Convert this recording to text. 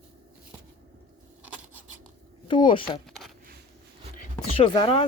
Тоша, це що, зараз?